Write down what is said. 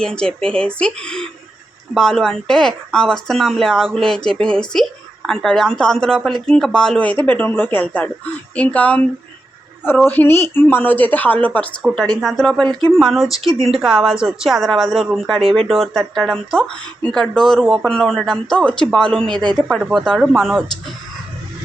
అని చెప్పేసి బాలు అంటే, వస్తున్నాంలే ఆగులే అని చెప్పేసి అంటాడు. అంత లోపలికి ఇంకా బాలు అయితే బెడ్రూమ్లోకి వెళ్తాడు. ఇంకా రోహిణి మనోజ్ అయితే హాల్లో పరుచుకుంటాడు. ఇంకా అంత లోపలికి మనోజ్కి దిండు కావాల్సి వచ్చి హైదరాబాద్లో రూమ్ కాడ ఏవే డోర్ తట్టడంతో ఇంకా డోర్ ఓపెన్లో ఉండడంతో వచ్చి బాలు మీద అయితే పడిపోతాడు మనోజ్.